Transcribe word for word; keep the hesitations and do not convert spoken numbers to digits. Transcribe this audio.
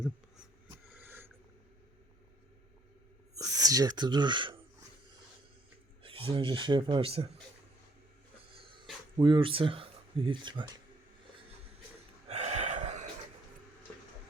Sıcakta durur. Güzelce şey yaparsa, uyursa bir ihtimal.